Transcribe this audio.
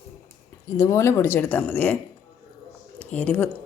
ഇതുപോലെ പൊടിച്ചെടുത്താൽ മതിയേ. എരിവ്.